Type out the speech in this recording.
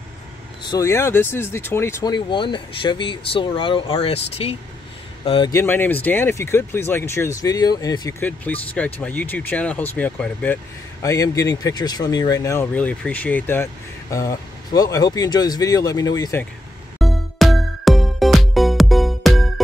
So yeah, this is the 2021 Chevy Silverado RST. Again, my name is Dan. If you could, please like and share this video. And if you could, please subscribe to my YouTube channel. It helps me out quite a bit. I am getting pictures from you right now. I really appreciate that. Well, I hope you enjoy this video. Let me know what you think.